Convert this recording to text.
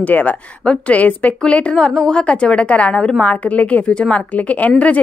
അപ്പോൾ സ്പെക്കുലേറ്റർ എന്ന് പറഞ്ഞാൽ ഊഹ കച്ചവടക്കാരാണ്. അവർ മാർക്കറ്റിലേക്ക്, ഫ്യൂച്ചർ മാർക്കറ്റിലേക്ക് എൻ്റർ.